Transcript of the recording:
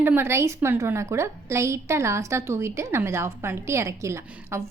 நம்ம ரைஸ் பண்ணுறோன்னா கூட லைட்டாக லாஸ்ட்டாக தூவிட்டு நம்ம இதை ஆஃப் பண்ணிட்டு இறக்கிடலாம்.